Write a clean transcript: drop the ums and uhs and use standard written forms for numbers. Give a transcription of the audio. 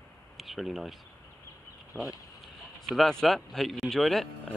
It's really nice. Right, so that's that. Hope you've enjoyed it.